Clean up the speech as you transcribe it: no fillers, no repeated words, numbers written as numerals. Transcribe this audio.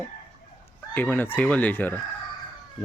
ఏమైనా సేవలు చేశారా?